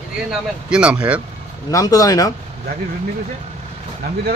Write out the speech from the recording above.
কি নাম হের? নাম তো জানি না।